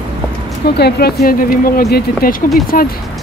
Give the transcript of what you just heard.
Kolika je procjena da bi moglo dijete teško biti sad?